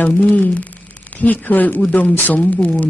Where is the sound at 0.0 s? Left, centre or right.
Left.